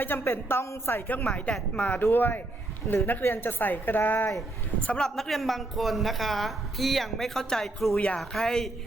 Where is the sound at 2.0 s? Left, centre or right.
Left.